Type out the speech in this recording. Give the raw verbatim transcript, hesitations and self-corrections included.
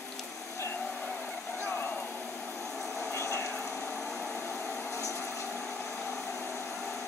Set. Go! Hey now.